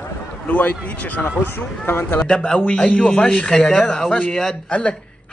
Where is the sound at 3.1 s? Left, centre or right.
Left; by 4.1 s centre.